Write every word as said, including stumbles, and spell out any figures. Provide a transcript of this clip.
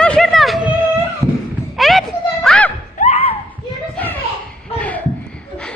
Şurada. Evet. Ah!